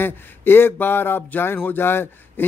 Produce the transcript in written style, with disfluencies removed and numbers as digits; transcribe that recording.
एक बार आप ज्वाइन हो जाए।